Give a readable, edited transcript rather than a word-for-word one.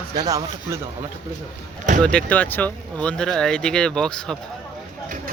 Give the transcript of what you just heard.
দাদা, আমারটা খুলে দাও, আমারটা খুলে দাও। তো দেখতে পাচ্ছ বন্ধুরা, এইদিকে বক্স সব।